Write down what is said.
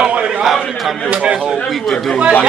Having to come in for a whole week to do,